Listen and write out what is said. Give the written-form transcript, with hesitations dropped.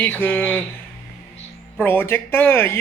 นี่คือ โปรเจคเตอร์